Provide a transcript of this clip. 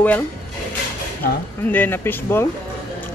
Well, Huh? And then a fish ball.